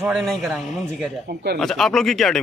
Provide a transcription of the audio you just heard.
नहीं कराएंगे, मुंशी कह रहा। अच्छा, आप लोग की क्या?